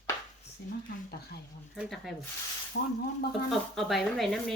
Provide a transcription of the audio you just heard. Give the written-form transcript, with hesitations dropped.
สิมาหั่นตะไคร้ก่อน หั่นตะไคร้บ่ ฮ้อนฮ้อนบ่หั่น เอาใบมันไว้นำแหน่